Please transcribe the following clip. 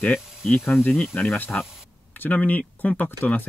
ていい感じになりました。ちなみにコンパクトな。